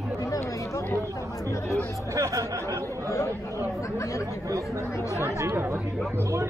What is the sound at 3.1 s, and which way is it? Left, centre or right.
Chatter, left.